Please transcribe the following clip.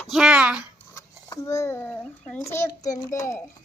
హా. మంచిగా చెప్తుంటే.